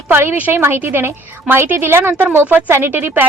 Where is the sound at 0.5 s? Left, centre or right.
Right.